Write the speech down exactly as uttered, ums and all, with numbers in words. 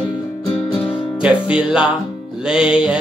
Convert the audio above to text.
תפילה.